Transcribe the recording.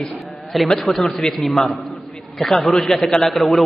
በተለይ መጥፎ ትምህርት ቤት የሚማሩ፣ ከካፊሮች ጋር ተቀላቅለው ውለው።